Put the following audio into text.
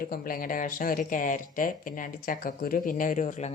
ഒരു കുമ്പളങ്ങയുടെ കഷ്ണം, ഒരു ക്യാരറ്റ്, പിന്നെ രണ്ട് ചക്കക്കുരു, പിന്നെ ഒരു ഉരുളൻ.